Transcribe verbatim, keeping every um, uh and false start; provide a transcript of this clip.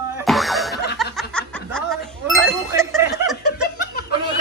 Wala ko kay.